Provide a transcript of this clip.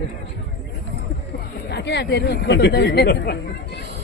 ബാക്കി നാട്ടുകാർ നോക്കുള്ളൂ.